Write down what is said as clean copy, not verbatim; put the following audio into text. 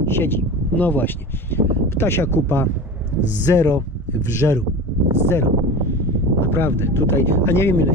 Siedzi. No właśnie. Ptasia kupa, zero wżeru. Zero. Naprawdę. Tutaj, a nie wiem ile.